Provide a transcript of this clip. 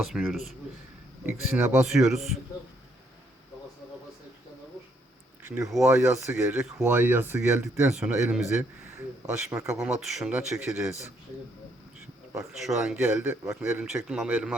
Basmıyoruz. İkisine basıyoruz. Şimdi Huawei yazısı gelecek. Huawei yazısı geldikten sonra elimizi açma kapama tuşundan çekeceğiz. Bak şu an geldi. Bakın elimi çektim ama elimi